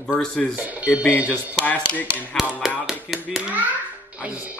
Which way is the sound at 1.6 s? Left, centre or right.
Left.